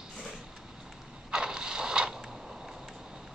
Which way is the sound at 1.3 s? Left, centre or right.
Centre.